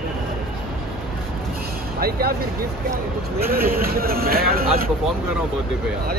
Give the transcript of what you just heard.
भाई क्या फिर गिफ्ट क्या है, कुछ ले रहे हो? मैं यार आज परफॉर्म कर रहा हूँ बर्थडे पे यार।